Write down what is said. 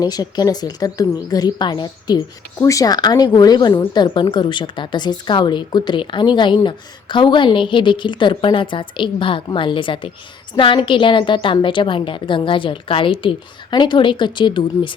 शक्य नसेल तर तुम्ही घरी पाण्यात तीळ, कुशा आणि गोळे बनवून तर्पण करू शकता. तसेच कावळे, कुत्रे आणि गायींना खाऊ घालणे हे देखील तर्पणाचाच एक भाग मानले जाते. स्नान केल्यानंतर तांब्याच्या भांड्यात गंगाजल, काळे तीळ आणि थोडे कच्चे दूध मिसळा.